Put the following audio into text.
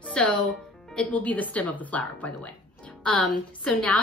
So it will be the stem of the flower, by the way. So now